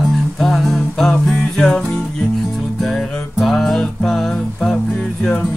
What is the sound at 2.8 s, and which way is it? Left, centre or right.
Music, centre.